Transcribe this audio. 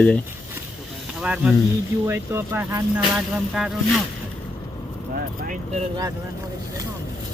જાય. સવારમાં પી ગયું હોય તો પણ સાંજના વાઢવામાં કારો ન થાય. પાણી તરત વાઢવાનું હોય એટલે ન.